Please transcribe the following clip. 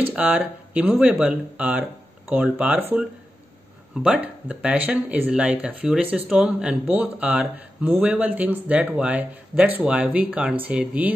Which are immovable are called powerful, but the passion is like a furious storm, and both are movable things. That's why we can't say these.